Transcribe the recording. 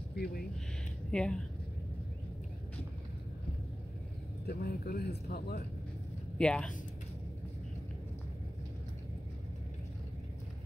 Really? Yeah. Did Maya go to his potluck? Yeah.